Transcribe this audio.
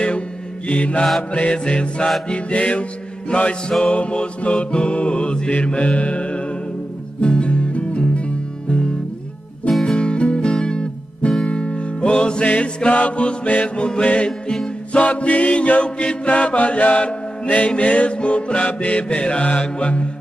Que na presença de Deus nós somos todos irmãos. Os escravos mesmo doentes só tinham que trabalhar, nem mesmo para beber água.